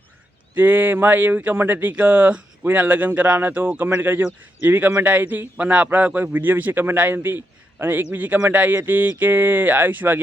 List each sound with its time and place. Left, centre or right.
0.5 s speech: right